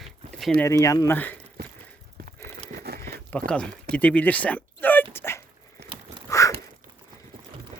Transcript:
Fener'in yanına bakalım gidebilirsem.